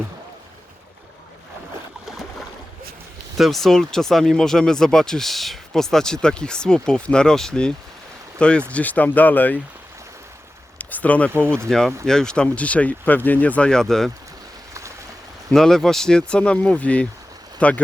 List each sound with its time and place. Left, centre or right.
3.3 s speech: centre; by 9.6 s left
10.8 s a sound: left
11.3 s speech: right
11.7 s speech: centre; by 13.7 s left
13.7 s speech: centre
14.7 s boat: right
15.5 s speech: centre; by 17.8 s left